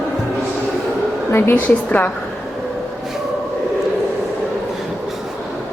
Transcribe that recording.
Найбільший страх.